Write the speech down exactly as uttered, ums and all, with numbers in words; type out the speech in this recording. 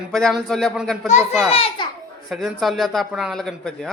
गणपती आणायला चालले आपण. गणपती बाप्पा सगळेजण चालले आता आपण आणायला गणपती. हा.